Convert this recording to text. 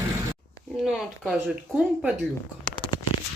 Ну, от кажуть, кум падлюка.